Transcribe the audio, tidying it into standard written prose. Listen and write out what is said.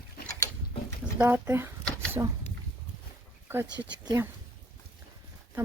Здати. Все. Качечки.